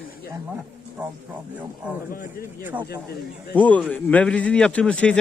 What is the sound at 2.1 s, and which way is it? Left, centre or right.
Speech, left.